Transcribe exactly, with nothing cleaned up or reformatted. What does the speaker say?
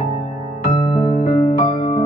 (no speech)